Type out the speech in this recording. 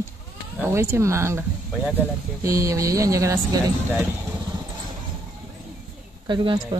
Ow'ekyemmanga. Oyagala Oyo ye njagala asigale. Taliiwo. Katuga nti.